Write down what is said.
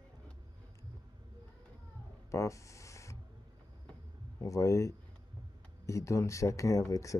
Paf. Vous voyez, il donne chacun avec sa.